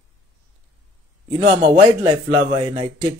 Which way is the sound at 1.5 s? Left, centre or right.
Centre.